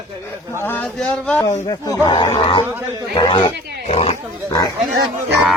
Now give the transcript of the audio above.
হাজার।